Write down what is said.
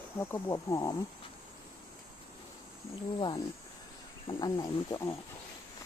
แล้วก็บวบหอม ไม่รู้ว่า มันอันไหนมันจะออก